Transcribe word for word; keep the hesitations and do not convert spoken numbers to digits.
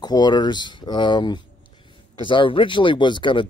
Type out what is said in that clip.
Quarters, um, because I originally was gonna